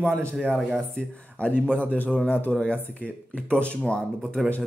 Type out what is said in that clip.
Anno in Serie A, ragazzi, ha dimostrato di essere un allenatore, ragazzi, che il prossimo anno potrebbe essere.